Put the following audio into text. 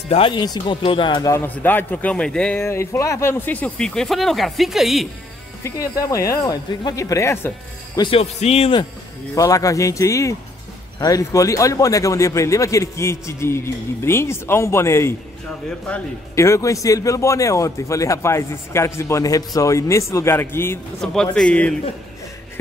Cidade, a gente se encontrou lá na cidade, trocamos uma ideia. Ele falou: ah, eu não sei se eu fico. Eu falei: não, cara, fica aí. Fica aí até amanhã, ué, não fica que pressa. Conhecer a oficina, falar com a gente aí. Aí ele ficou ali, olha o boné que eu mandei pra ele. Lembra aquele kit de brindes? Olha um boné aí. O chaveiro tá ali. Eu reconheci ele pelo boné ontem. Falei: rapaz, esse cara com esse boné Repsol aí nesse lugar aqui, só pode ser ele.